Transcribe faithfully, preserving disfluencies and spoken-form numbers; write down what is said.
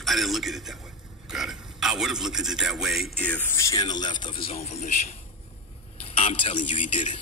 I didn't look at it that way. Got it. I would have looked at it that way if Shannon left of his own volition. I'm telling you he did it.